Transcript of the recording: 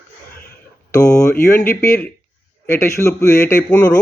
তো ইউএনডিপির এটাই ছিল, এটাই 15।